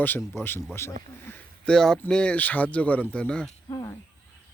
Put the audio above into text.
বসেন বসেন বসেন। তো আপনি সাহায্য করেন, তাই না? হ্যাঁ।